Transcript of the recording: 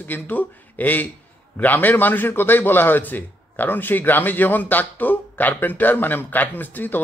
কিন্তু এই গ্রামের মানুষের কথাই বলা হয়েছে, কারণ সেই গ্রামে যখন থাকতো কার্পেন্টার মানে কাঠমিস্ত্রি, তখন।